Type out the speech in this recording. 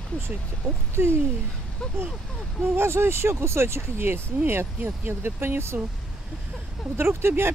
Кушайте. Ух ты! Ну, у вас же еще кусочек есть. Нет, нет, нет, говорит, понесу. Вдруг ты меня.